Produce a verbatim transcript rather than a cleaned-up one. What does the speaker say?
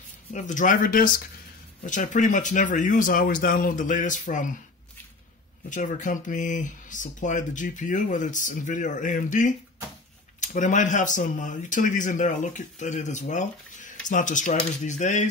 I have the driver disk, which I pretty much never use. I always download the latest from whichever company supplied the G P U, whether it's NVIDIA or A M D. But it might have some uh, utilities in there. I'll look at it as well. It's not just drivers these days.